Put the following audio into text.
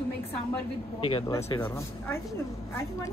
Make sambar with ठीक है, तो ऐसे ही डालना। I think.